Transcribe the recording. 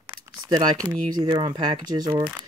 that I can use either on packages or